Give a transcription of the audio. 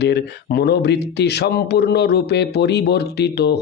মনোবৃত্তি সম্পূর্ণরূপে পরিবর্তিত।